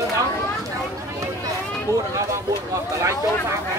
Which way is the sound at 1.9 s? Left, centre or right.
Right.